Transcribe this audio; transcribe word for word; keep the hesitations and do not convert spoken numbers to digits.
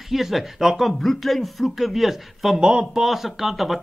Geestelik. Daar kan bloedlynvloeke wees van ma en pa se kant af wat.